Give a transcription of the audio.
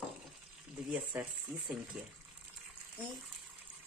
Две сосисоньки и